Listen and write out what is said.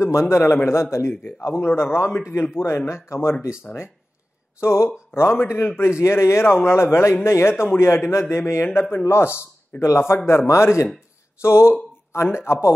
மந்த நிலைமையில தான் தள்ளி இருக்கு. அவங்களோட ரா மெட்டீரியல் பூரா என்ன? கமாடிட்டிஸ் தானே. So raw material price ஏற ஏற அவங்களால விலை இன்னும் ஏற்ற முடியாட்டினா they may end up in loss, it will affect their margin. So அப்போ.